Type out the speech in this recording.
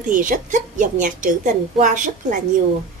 Thì rất thích dòng nhạc trữ tình qua rất là nhiều.